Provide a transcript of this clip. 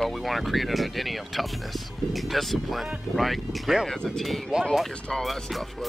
We want to create an identity of toughness, discipline, right? Playing as a team, focused, all that stuff.